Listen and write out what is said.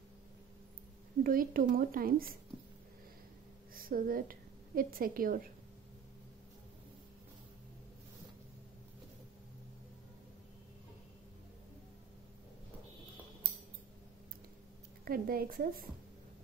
Do it 2 more times so that it's secure. Cut the excess.